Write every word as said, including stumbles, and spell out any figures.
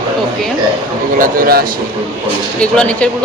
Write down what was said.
ওকে। এগুলা জোড়া আশি। এগুলো নিচেরগুলো?